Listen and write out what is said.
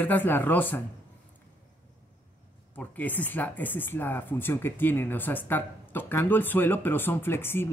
La rozan, porque esa es la función que tienen, o sea, estar tocando el suelo, pero son flexibles.